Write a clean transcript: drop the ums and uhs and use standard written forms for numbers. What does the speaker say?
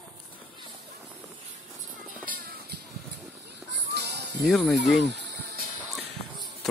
Мирный день.